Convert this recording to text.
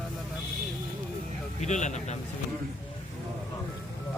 Video line আপনার।